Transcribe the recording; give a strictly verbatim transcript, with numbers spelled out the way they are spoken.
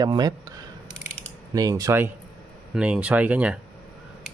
Trăm mét. Niềng xoay, niềng xoay cả nhà.